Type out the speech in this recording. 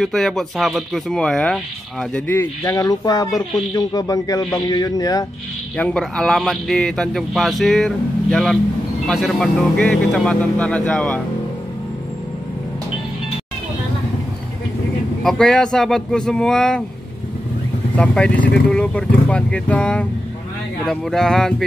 Juta ya buat sahabatku semua ya. Nah, jadi jangan lupa berkunjung ke bengkel Bang Yuyun ya, yang beralamat di Tanjung Pasir, Jalan Pasir Mandoge, Kecamatan Tanah Jawa. Oke ya sahabatku semua, sampai di sini dulu perjumpaan kita. Mudah-mudahan.